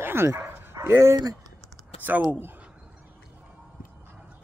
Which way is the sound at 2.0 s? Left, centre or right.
Right.